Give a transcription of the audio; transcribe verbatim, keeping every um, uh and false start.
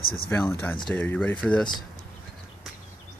It's Valentine's Day. Are you ready for this?